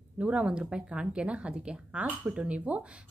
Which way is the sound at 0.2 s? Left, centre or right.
Right.